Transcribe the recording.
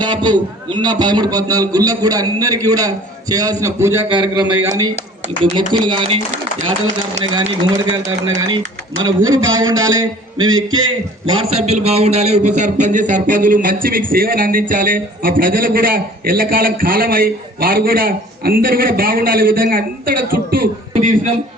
దాదాపు ఉన్న 13-14 గుళ్ళకు కూడా అందరికీ కూడా చేయాల్సిన పూజా కార్యక్రమం కానీ, మొక్కులు కానీ, యాటల తరపున కానీ, గుమ్మడికాయల తరపున కానీ మన ఊరు బాగుండాలి, మేము ఎక్కే వార్డు సభ్యులు బాగుండాలి, ఉప సర్పంచ్ సర్పంచులు మంచి మీకు సేవను అందించాలి, ఆ ప్రజలు కూడా ఎల్లకాలం కాలమై వారు కూడా అందరూ కూడా బాగుండాలి విధంగా అంతటా చుట్టూ తీసినాం.